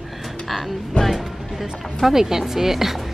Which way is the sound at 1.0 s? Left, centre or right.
Left.